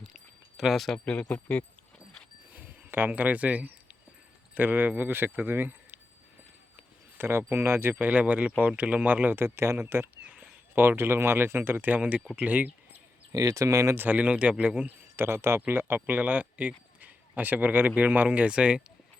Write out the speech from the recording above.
तर असं आपल्याला खूप एक काम करायचं आहे. तर बघू शकता तुम्ही. तर आपण जे पहिल्या बारीला पॉवर टिलर मारलं होतं, त्यानंतर पॉवर टिलर मारल्याच्यानंतर त्यामध्ये कुठल्याही याचं मेहनत झाली नव्हती आपल्याकडून. तर आता आपल्याला एक अशा प्रकारे बेड मारून घ्यायचं आहे.